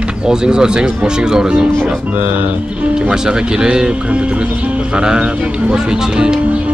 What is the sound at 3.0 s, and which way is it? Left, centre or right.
Speech, centre.